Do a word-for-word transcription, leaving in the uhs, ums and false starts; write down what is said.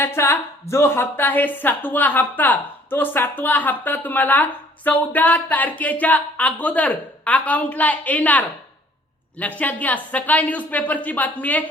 जो हप्ता आहे, सातवा हप्ता, तो सातवा हप्ता तुम्हाला चौदा तारखेच्या अगोदर अकाउंटला येणार. लक्षात घ्या, सकाळ न्यूज पेपरची बातमी आहे.